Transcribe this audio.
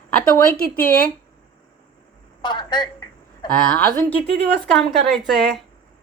आता वय किती आहे? 65. हा, अजून किती दिवस काम करायचं आहे?